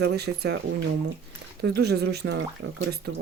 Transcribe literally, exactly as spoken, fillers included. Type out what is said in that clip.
Залишиться у ньому. Тобто дуже зручно користуватися.